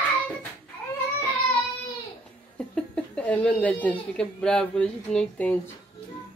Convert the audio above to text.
É meu neto, gente, fica bravo quando a gente não entende.